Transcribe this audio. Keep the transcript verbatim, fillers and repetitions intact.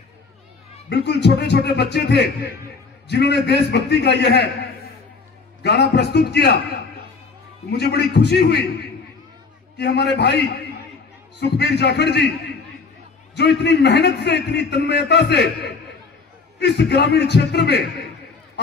बिल्कुल छोटे छोटे बच्चे थे जिन्होंने देशभक्ति का यह गाना प्रस्तुत किया। मुझे बड़ी खुशी हुई कि हमारे भाई सुखबीर जाखड़ जी जो इतनी मेहनत से, इतनी तन्मयता से इस ग्रामीण क्षेत्र में।